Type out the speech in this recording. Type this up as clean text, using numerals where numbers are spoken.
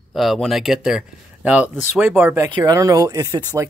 when I get there. Now, the sway bar back here, I don't know if it's like